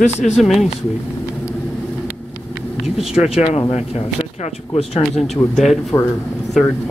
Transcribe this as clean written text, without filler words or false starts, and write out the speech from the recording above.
This is a mini suite. You can stretch out on that couch. That couch, of course, turns into a bed for a third